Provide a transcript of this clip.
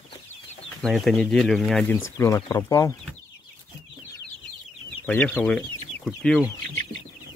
На этой неделе у меня один цыпленок пропал. Поехал и купил.